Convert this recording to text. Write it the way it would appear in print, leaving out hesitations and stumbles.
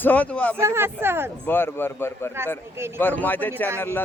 सहज वा म्हणजे सहज, सहज. बर बर बर बर तर त्रास नाही, काही नाही. दोघं बर माझ्या पण येतो. चॅनलला.